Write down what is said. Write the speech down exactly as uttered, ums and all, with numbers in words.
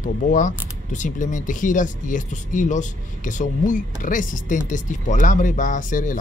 Boa, tú simplemente giras y estos hilos que son muy resistentes tipo alambre va a hacer el